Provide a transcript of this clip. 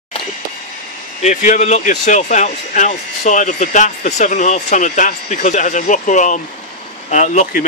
If you ever lock yourself outside of the DAF, the 7.5 tonner DAF, because it has a rocker arm locking